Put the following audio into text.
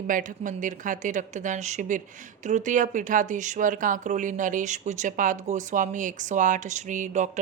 બેઠક મંદિર ખાતે રક્તદાન શિબિર તૃતીય પીઠાધીશ્વર કાંકરોલી નરેશ પૂજ્યપાદ ગોસ્વામી 108 શ્રી ડોક્ટર.